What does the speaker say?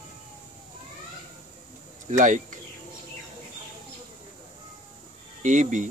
Like AB.